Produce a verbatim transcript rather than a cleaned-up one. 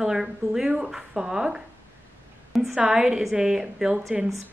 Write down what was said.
Color Blue Fog. Inside is a built-in